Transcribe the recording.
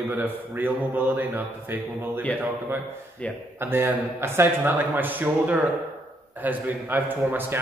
Bit of real mobility, not the fake mobility we talked about. Yeah. And then aside from that, like my shoulder has been, I've tore my